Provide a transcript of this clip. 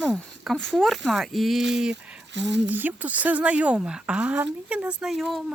Ну, комфортно, і їм тут все знайоме, а мені не знайоме.